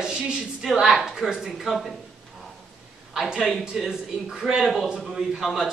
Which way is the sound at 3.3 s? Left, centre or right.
Centre.